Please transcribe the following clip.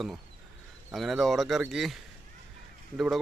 അങ്ങനെ ലോഡൊക്കെ ഇറക്കി ഇവിടെ.